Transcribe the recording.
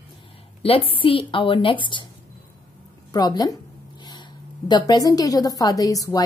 Let's see our next problem. The present age of the father is Y.